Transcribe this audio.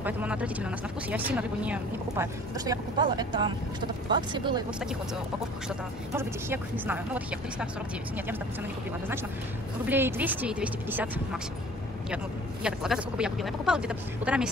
Поэтому она отвратительна у нас на вкус. Я сильно рыбу не покупаю. То, что я покупала, это что-то в акции было, вот в таких вот упаковках что-то. Может быть, и хек, не знаю. Ну вот хек 349. Нет, я бы такую цену не купила. Однозначно рублей 200 и 250 максимум. Я так полагаю, за сколько бы я купила. Я покупала где-то полтора месяца.